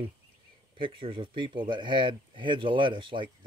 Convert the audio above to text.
Pictures of people that had heads of lettuce like